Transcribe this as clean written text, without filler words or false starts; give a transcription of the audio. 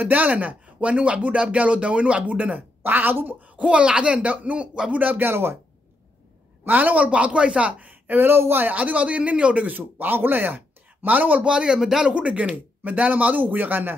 Madaalana waa nin Wacbuudha Abgaal oo daaweyn Wacbuudhana. Waxa aad ku walacdeen nin Wacbuudha Abgaala waay. Maalin walba waxaad ku haysaa ebelow waay. Adigoo adiga nin yow dhegeyso, waxaan ku leeyahay maalin walbo adiga Madaala ku dhegani, Madaala ma adigu ku yaqaanaa?